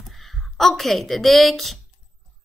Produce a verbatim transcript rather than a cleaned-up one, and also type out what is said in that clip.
OK dedik.